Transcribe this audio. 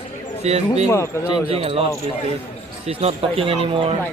She has been changing a lot these days. She's not talking anymore.